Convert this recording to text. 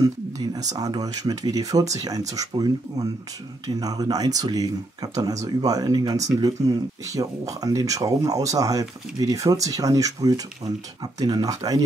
Den SA-Dolch mit WD-40 einzusprühen und den darin einzulegen. Ich habe dann also überall in den ganzen Lücken hier auch an den Schrauben außerhalb WD-40 rangesprüht und habe den eine Nacht.